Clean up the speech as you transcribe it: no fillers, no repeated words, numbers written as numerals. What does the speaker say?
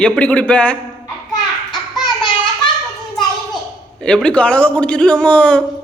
எப்படி குடிப்ப? எப்படி அழகா குடிச்சிருவியம்மா?